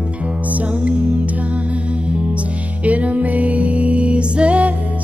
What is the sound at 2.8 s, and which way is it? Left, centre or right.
Music, right.